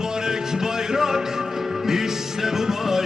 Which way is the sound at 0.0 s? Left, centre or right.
Centre.